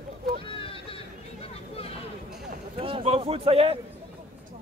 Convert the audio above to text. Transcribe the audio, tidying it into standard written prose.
On joue pas au foot, ça y est.